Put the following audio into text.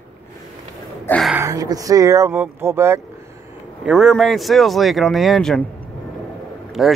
As you can see here, I'm going to pull back. Your rear main seal's leaking on the engine. There's